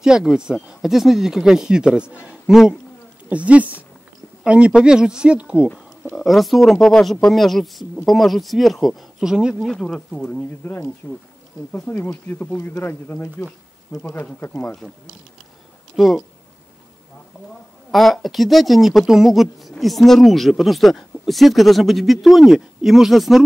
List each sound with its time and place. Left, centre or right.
0.0 s speech: centre
3.3 s speech: centre
6.1 s speech: centre
9.2 s speech: centre
9.6 s speech: centre
10.6 s speech: left
16.0 s speech: centre
17.9 s speech: centre